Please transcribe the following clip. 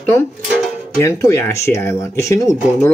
Ilyen tojásjel van. És én úgy gondolom,